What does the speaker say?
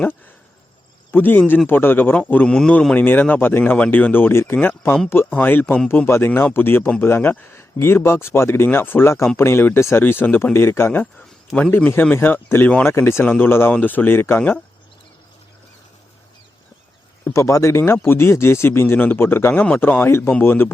புதிய இன்ஜின் போட்டதுக்கப்புறம் ஒரு 300 மணி நேரம் தான் பார்த்தீங்கன்னா வண்டி வந்து ஓடி இருக்குங்க. பம்பு, ஆயில் பம்பும் பார்த்தீங்கன்னா புதிய பம்பு தாங்க. கீர் பாக்ஸ் பார்த்துக்கிட்டிங்கன்னா ஃபுல்லாக கம்பெனியில் விட்டு சர்வீஸ் வந்து பண்ணியிருக்காங்க. வண்டி மிக மிக தெளிவான கண்டிஷனில் வந்து உள்ளதாக வந்து சொல்லியிருக்காங்க. இப்போ பார்த்துக்கிட்டிங்கன்னா புதிய ஜேசிபி இன்ஜின் வந்து போட்டிருக்காங்க மற்றும் ஆயில் பம்பு வந்து.